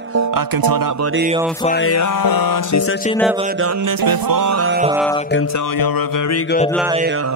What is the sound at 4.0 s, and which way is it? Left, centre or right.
Music, right.